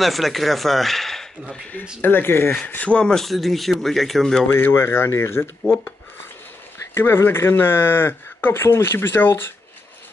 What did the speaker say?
Even lekker even een lekker shawarma dingetje. Ik heb hem wel weer heel erg raar neergezet. Hop. Ik heb even lekker een kapsalonnetje besteld.